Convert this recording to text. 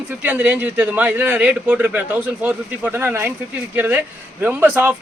50 அந்த ரேஞ்ச் வித்ததுமா. இதில் நான் ரேட் போட்டிருப்பேன். 1450 போட்டேன்னா 950 விற்கிறது. ரொம்ப சாஃப்ட்.